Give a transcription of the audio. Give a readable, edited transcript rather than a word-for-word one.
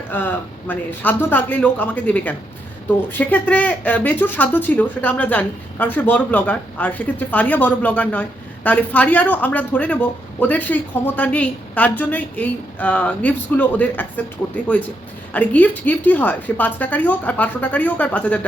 মানে সাধ্য থাকলে লোক আমাকে দেবে কেন? তো সেক্ষেত্রে বেচুর সাধ্য ছিল, সেটা আমরা জানি, কারণ সে বড় ব্লগার। আর সেক্ষেত্রে ফারিয়া বড় ব্লগার নয়, তাহলে ফারিয়ারও আমরা ধরে নেব ওদের সেই ক্ষমতা নেই, তার জন্যই এই গিফটসগুলো ওদের অ্যাকসেপ্ট করতে হয়েছে। আর গিফট গিফটই হয়, সে 5 টাকারই হোক আর 500 টাকারই হোক আর 5000।